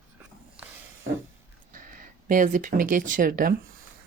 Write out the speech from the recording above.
Beyaz ipimi geçirdim.